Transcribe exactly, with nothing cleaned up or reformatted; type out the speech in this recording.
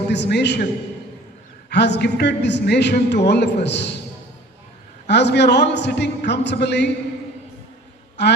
This nation has gifted this nation to all of us. As we are all sitting comfortably.